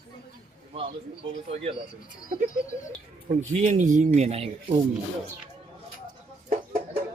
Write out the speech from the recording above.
पण ही आणि ही मेन आहे. ओम.